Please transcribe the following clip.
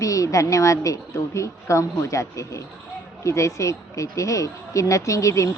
भी धन्यवाद दे तो भी कम हो जाते हैं। कि जैसे कहते हैं कि नथिंग is.